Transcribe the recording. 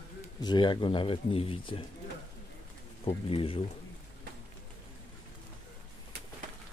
Że ja go nawet nie widzę w pobliżu.